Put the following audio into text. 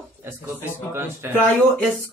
Scopic constant.